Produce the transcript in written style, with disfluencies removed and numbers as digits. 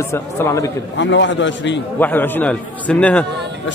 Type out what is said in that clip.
صلى على النبي كده. عامله 21. 21000. سنها؟